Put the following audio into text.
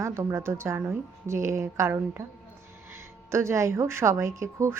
তোমরা তো জানোই যে কারণটা। তো যাই হোক, সবাইকে খুব।